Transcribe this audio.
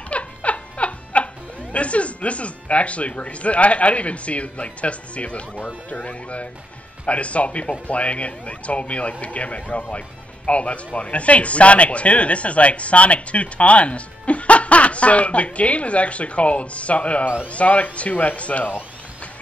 This is actually great. I didn't even see, like, test to see if this worked or anything. I just saw people playing it and they told me like the gimmick. I'm like, oh, that's funny. This ain't Sonic 2. This is like Sonic 2 tons. So the game is actually called Sonic 2 XL.